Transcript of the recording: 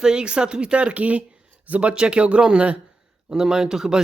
STX-a Twitterki. Zobaczcie, jakie ogromne. One mają tu chyba